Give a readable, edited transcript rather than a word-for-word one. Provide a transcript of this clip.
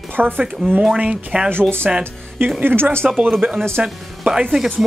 Perfect morning casual scent. You can dress up a little bit on this scent, but I think it's more